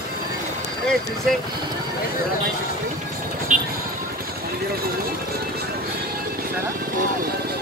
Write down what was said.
ఏ తీసే 0563 102 42.